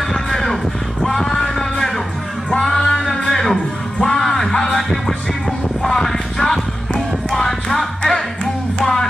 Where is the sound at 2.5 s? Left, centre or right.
Centre.